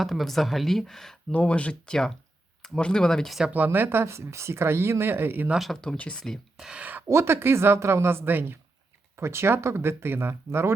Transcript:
Взагалі нове життя. Можливо, навіть вся планета, всі країни і наша в тому числі. Отакий завтра у нас день. Початок, дитина.